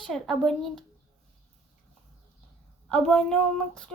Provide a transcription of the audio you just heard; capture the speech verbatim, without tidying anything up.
Abone abone olmak istiyorum.